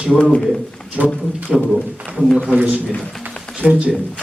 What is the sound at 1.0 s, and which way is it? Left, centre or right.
Speech, right.